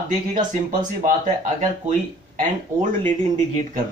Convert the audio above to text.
देखिएगा, सिंपल सी बात है, अगर कोई an old lady indicate कर